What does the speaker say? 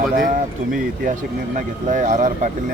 दादा, तुम्ही ऐतिहासिक निर्णय घेतलाय. RR पाटीलने.